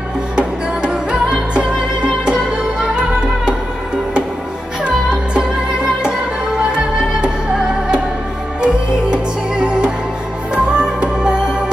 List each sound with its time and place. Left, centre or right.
0.4 s music: centre
4.8 s music: centre
7.2 s music: centre